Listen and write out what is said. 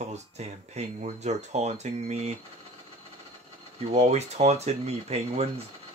Those damn penguins are taunting me. You always taunted me, penguins.